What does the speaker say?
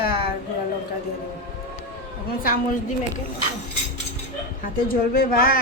আর গুঁড়া লঙ্কা দিয়ে দেবো। এখন চামচ দিয়ে মেখে নেবো। হাতে জ্বলবে ভাই।